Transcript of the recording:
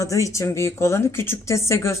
Için büyük olanı küçük de size göstereyim.